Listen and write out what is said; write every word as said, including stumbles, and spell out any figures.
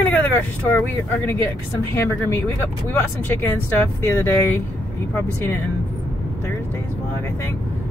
Gonna go to the grocery store. We are gonna get some hamburger meat. We got we bought some chicken and stuff the other day. You've probably seen it in Thursday's vlog, I think.